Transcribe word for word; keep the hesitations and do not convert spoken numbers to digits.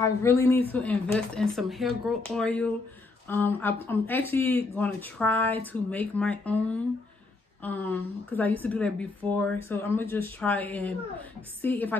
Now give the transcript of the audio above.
I really need to invest in some hair growth oil. Um, I, I'm actually gonna try to make my own, um, because I used to do that before. So I'm gonna just try and see if I